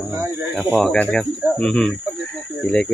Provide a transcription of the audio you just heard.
ก็พ้อกันครับ พี่เล็ก